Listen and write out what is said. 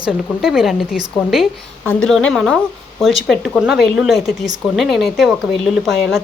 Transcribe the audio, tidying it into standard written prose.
వండుకుంటే మీరు అన్ని తీసుకోండి. అందులోనే మనం ఒలిచి పెట్టుకున్న వెల్లుల్లి అయితే తీసుకోండి. నేనైతే ఒక వెల్లుల్లిపాయలా.